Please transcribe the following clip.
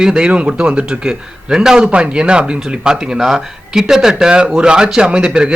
தைரியம் கொடுத்து வந்துட்டு இருக்கு. ரெண்டாவது பாயிண்ட் என்ன அப்படின்னு சொல்லி பார்த்தீங்கன்னா, கிட்டத்தட்ட ஒரு ஆட்சி அமைந்த பிறகு.